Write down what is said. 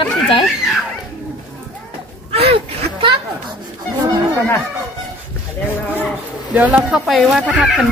ที่ไหน เดี๋ยวเราเข้าไปไหว้พระธาตุกัน